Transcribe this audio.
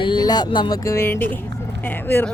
എല്ലാം നമുക്ക് വേണ്ടി.